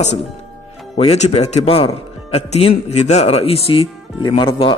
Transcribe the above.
ويجب اعتبار التين غذاء رئيسي لمرضى.